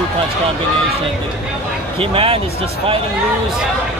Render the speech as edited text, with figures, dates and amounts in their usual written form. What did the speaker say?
Punch combination. Kiman is just fighting loose.